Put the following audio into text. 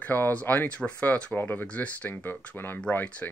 Because I need to refer to a lot of existing books when I'm writing.